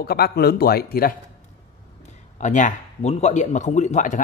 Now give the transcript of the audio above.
Các bác lớn tuổi thì đây, ở nhà muốn gọi điện mà không có điện thoại chẳng hạn.